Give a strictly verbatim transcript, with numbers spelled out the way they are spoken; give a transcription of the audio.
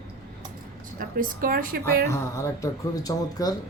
আচ্ছা, তারপরে স্কোয়ার শেপের। হ্যাঁ, আর একটা খুবই চমৎকার।